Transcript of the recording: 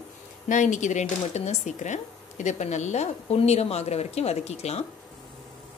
நான் இன்றைக்கி இது ரெண்டு மட்டும்தான் சேர்க்குறேன். இதை இப்போ நல்லா பொன்னிறம் ஆகிற வரைக்கும் வதக்கிக்கலாம்.